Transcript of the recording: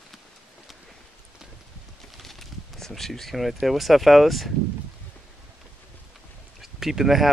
Some sheepskin right there. What's up, fellas? Just peeping the